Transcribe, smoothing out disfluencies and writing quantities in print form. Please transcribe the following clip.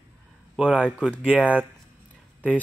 what I could get. They